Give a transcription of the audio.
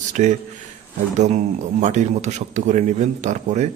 একদম মাটির মতো শক্ত করে নেবেন। তারপরে।